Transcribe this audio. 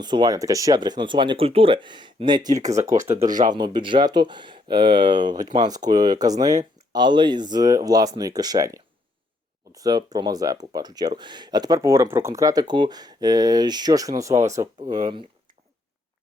Фінансування, таке щедре фінансування культури не тільки за кошти державного бюджету, гетьманської казни, але й з власної кишені. Це про Мазепу, в першу чергу. А тепер поговоримо про конкретику. Що ж фінансувалося.